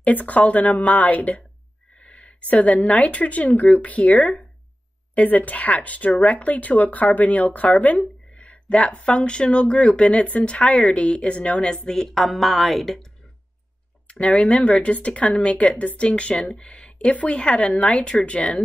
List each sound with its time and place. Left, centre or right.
0.0 s speech: left
11.7 s a woman's voice: centre
14.0 s speech: left